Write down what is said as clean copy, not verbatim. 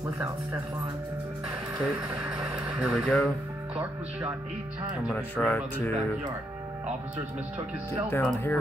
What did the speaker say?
Without Stephon. Okay, here we go. Clark was shot 8 times. I'm gonna try to Officers mistook his get down here.